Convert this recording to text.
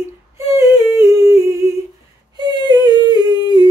Hee, hee.